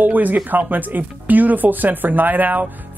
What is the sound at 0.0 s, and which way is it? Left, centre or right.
Speech, right.